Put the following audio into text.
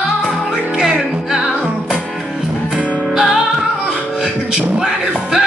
Again now. Oh, in 20.